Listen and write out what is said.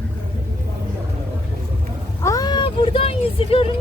Aa, buradan yüzü görünüyor.